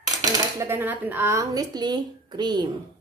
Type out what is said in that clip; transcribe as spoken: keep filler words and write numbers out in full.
Ayan guys, lagay na natin ang Nestle cream.